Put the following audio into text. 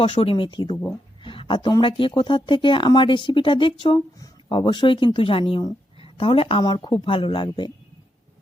কসুরি মেথি দেবো। আর তোমরা কে কোথার থেকে আমার রেসিপিটা দেখছো অবশ্যই কিন্তু জানিও, তাহলে আমার খুব ভালো লাগবে।